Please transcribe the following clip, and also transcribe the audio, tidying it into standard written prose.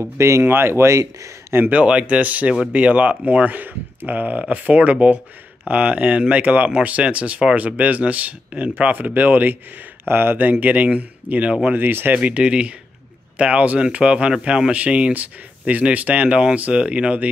Being lightweight and built like this, it would be a lot more affordable and make a lot more sense as far as a business and profitability than getting, you know, one of these heavy duty 1,000, 1,200 pound machines, these new stand-ons, you know,